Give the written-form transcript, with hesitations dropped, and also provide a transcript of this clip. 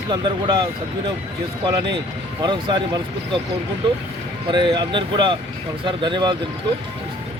అందరూ కూడా సద్వినియోగం చేసుకోవాలని మరొకసారి మనస్ఫూర్తిగా కోరుకుంటూ, మరి అందరికీ కూడా మరొకసారి ధన్యవాదాలు తెలుపుతూ.